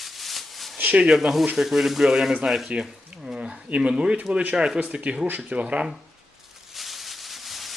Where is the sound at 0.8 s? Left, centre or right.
Right.